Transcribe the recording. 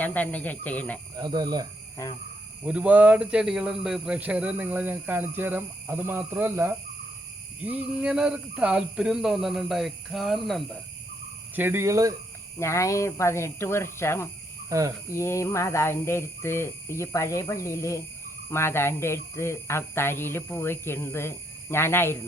ഞാൻ തന്നെ ചെയ്യണേ. അതല്ലേ? ആ. ഒരുപാട് ചെടികളുണ്ട് പ്രേക്ഷകരെ, നിങ്ങളെ ഞാൻ കാണിച്ചു തരാം. അത് മാത്രമല്ല, ഈ ഇങ്ങനെ ഒരു താല്പര്യം തോന്നാനുണ്ടായ കാരണം എന്താ ചെടികൾ? ഞാൻ 18 വർഷം ഈ മാതാവിന്റെ അടുത്ത്, ഈ പഴയ പള്ളിയിൽ മാതാവിന്റെ അടുത്ത് അൾത്താരിയിൽ പൂ വയ്ക്കുന്നത് ഞാനായിരുന്നു.